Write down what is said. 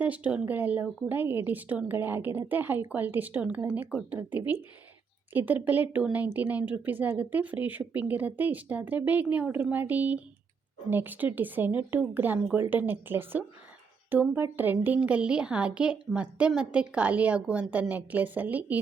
ಸ್ಟೋನ್ಗಳೆಲ್ಲವೂ ಕೂಡ ಏಡಿ ಸ್ಟೋನ್ಗಳೇ ಆಗಿರುತ್ತೆ. ಹೈ ಕ್ವಾಲಿಟಿ ಸ್ಟೋನ್ಗಳನ್ನೇ ಕೊಟ್ಟಿರ್ತೀವಿ. ಇದರ ಬೆಲೆ ₹299 ಆಗುತ್ತೆ. ಫ್ರೀ ಶಿಪ್ಪಿಂಗ್ ಇರುತ್ತೆ. ಇಷ್ಟ ಆದರೆ ಬೇಗನೆ ಆರ್ಡ್ರ್ ಮಾಡಿ. Next design 2 gram gold necklace. ತುಂಬ ಟ್ರೆಂಡಿಂಗಲ್ಲಿ ಹಾಗೆ ಮತ್ತೆ ಮತ್ತೆ ಖಾಲಿಯಾಗುವಂಥ ನೆಕ್ಲೆಸಲ್ಲಿ.